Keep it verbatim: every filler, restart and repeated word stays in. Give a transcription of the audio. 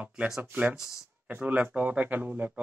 Clash of Clans, সেইটো লেপটপতে খেলোঁ, laptop.